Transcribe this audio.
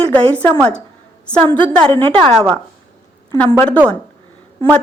गैरसमज समजूतदारीने टाळावा. नंबर 2.